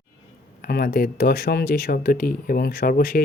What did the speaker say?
আমাদের দশম যে শব্দটি এবং সর্বশেষ।